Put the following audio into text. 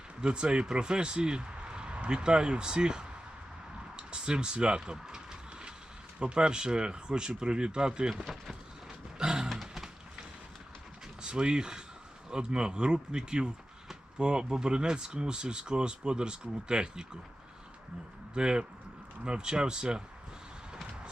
До цієї професії. Вітаю всіх з цим святом. По-перше, хочу привітати своїх одногрупників по Бобринецькому сільськогосподарському техніку, де навчався.